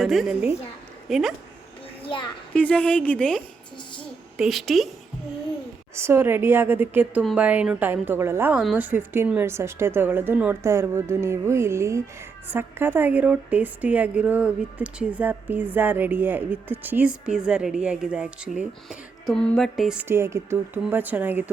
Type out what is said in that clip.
ಮನೆಯಲ್ಲಿ. ಏನ ಪಿಜ್ಜಾ ಹೇಗಿದೆ? Tasty. So ready ಆಗೋದಕ್ಕೆ ತುಂಬ ಏನು ಟೈಮ್ ತೊಗೊಳ್ಳಲ್ಲ, ಆಲ್ಮೋಸ್ಟ್ 15 ಮಿನಿಟ್ಸ್ ಅಷ್ಟೇ ತೊಗೊಳ್ಳೋದು. ನೋಡ್ತಾ ಇರ್ಬೋದು ನೀವು ಇಲ್ಲಿ ಸಖತ್ತಾಗಿರೋ ಟೇಸ್ಟಿಯಾಗಿರೋ with cheese pizza ರೆಡಿಯಾಗಿದೆ. ಆ್ಯಕ್ಚುಲಿ ತುಂಬ ಟೇಸ್ಟಿಯಾಗಿತ್ತು, ತುಂಬ ಚೆನ್ನಾಗಿತ್ತು.